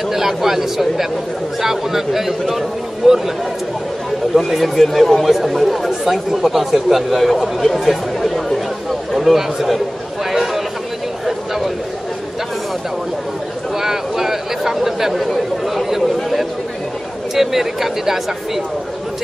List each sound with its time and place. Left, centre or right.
0.1 s speech: centre
4.4 s speech: centre
7.8 s chatter: centre
9.1 s a man's voice: centre
10.3 s a sound: centre
13.7 s chatter: centre
17.4 s speech: centre